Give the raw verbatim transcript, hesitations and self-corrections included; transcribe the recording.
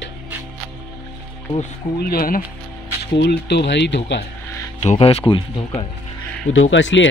वो स्कूल जो है ना, स्कूल तो भाई धोखा है, धोखा है स्कूल। धोखा है। वो धोखा इसलिए।